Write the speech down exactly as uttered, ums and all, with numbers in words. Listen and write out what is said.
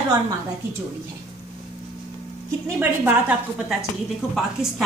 और मादा की जोड़ी है। कितनी बड़ी बात आपको पता चली। देखो पाकिस्तान।